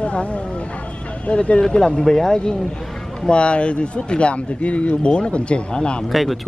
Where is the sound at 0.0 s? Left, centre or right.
Left.